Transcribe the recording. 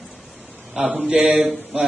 คุณเจ